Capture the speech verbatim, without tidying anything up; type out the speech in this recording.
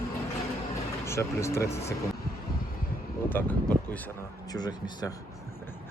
Ще плюс тридцять секунд. Отак, паркуйся на чужих місцях.